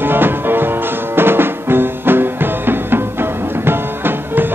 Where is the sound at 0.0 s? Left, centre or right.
Right.